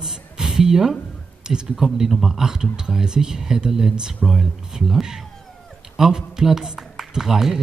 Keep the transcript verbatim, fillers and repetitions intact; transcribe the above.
vier ist gekommen die Nummer achtunddreißig, Heatherlands Royal Flush. Auf Platz drei.